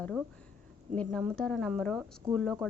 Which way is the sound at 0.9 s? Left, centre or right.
Centre.